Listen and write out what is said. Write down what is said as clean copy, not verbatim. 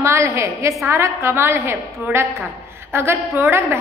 कमाल है, ये सारा कमाल है प्रोडक्ट का। अगर प्रोडक्ट।